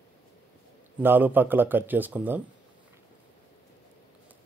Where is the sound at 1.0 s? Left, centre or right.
Centre.